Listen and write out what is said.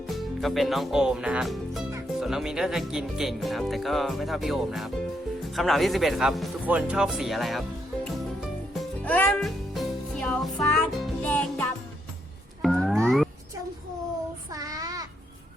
ก็เป็นน้องโอมนะฮะ ส่วนน้องมินก็จะกินเก่งอยู่นะครับ แต่ก็ไม่เท่าพี่โอมนะครับคำถามที่ 11 ครับ ทุกคนชอบสีอะไรครับ เอิมเขียวฟ้าแดงดำชมพูฟ้า